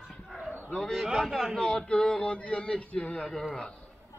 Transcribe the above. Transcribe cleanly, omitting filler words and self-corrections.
So wie ich an diesen Ort gehöre und ihr nicht hierher gehört.